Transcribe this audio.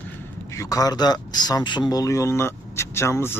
Yukarıda Samsun Bolu yoluna çıkacağımız